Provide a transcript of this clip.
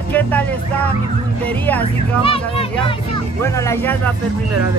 Qué tal está mi puntería, así que vamos a ver ya. Bueno, la Jazz va a ver primero, a ver.